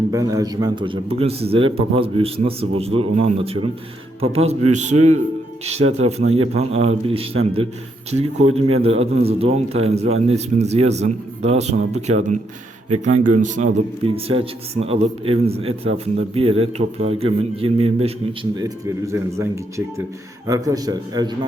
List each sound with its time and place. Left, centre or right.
0.1 s a man's voice: centre
18.6 s a man's voice: centre